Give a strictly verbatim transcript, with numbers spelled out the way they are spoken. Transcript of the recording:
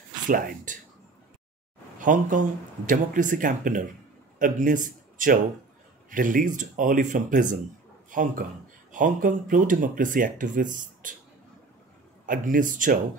Slide. Hong Kong democracy campaigner Agnes Chow released early from prison. Hong Kong. Hong Kong pro-democracy activist Agnes Chow.